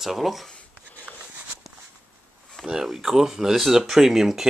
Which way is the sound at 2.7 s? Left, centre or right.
Centre.